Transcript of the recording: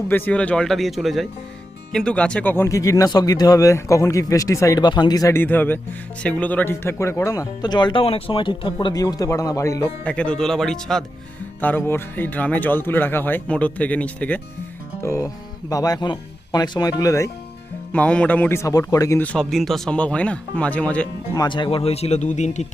বেশি হলে জলটা দিয়ে চলে যায়, কিন্তু গাছে কখন কি কীটনাশক দিতে হবে, কখন কি পেস্টিসাইড বা ফাঙ্গিসাইড দিতে হবে, সেগুলো তোরা ঠিকঠাক করে করে না। তো জলটাও অনেক সময় ঠিকঠাক করে দিয়ে উঠতে পারে না বাড়ির লোক। একে দোতলা বাড়ির ছাদ, তার উপর এই ড্রামে জল তুলে রাখা হয় মোটর থেকে, নিচ থেকে। তো বাবা এখন অনেক সময় তুলে দেয়, মাও মোটামুটি সাপোর্ট করে, কিন্তু সব দিন তো আর সম্ভব হয় না। মাঝে মাঝে একবার হয়েছিল দুদিন ঠিক।